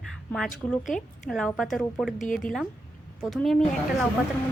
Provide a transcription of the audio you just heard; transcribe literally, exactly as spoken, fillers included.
মাছগুলোকে লাউ পাতার ওপর দিয়ে দিলাম। প্রথমে আমি একটা লাউ পাতার মধ্যে।